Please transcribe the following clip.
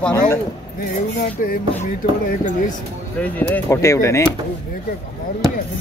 මේ ඒ වුණාට ඒ මීට වඩා ඒක ලේසි. ලේසි නේ. කොටේ උඩ නේ. ඔව්, මේක අමාරු නෑ.